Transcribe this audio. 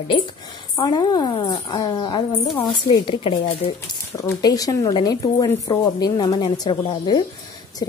ஆனால் அது வந்து ஆசிலேட்டரி கிடையாது. ரொட்டேஷன் உடனே டூ அண்ட் ஃப்ரோ அப்படின்னு நம்ம நினச்சிடக்கூடாது. சரி.